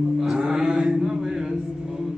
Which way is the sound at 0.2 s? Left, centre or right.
Centre.